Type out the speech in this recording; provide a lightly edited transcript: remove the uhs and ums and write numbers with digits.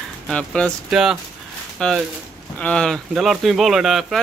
প্রাইসটা দেলোয়ার তুমি বলো এটা।